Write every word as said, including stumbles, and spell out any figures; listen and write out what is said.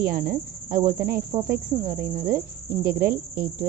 ആണ്. അതുപോലെ തന്നെ F of X എന്ന് പറയുന്നത് integral A to.